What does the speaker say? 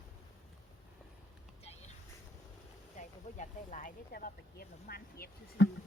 ใจก็บ่อยากได้หลายเด้ แต่ว่าไปเก็บแล้วมันเก็บซื่อๆ